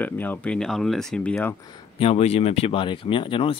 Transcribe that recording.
မြောက်ပေးနေအားလုံးလည်းအဆင်ပြေအောင်မြောက်ပေးခြင်းပဲဖြစ်ပါတယ်ခင်ဗျ။ကျွန်တော်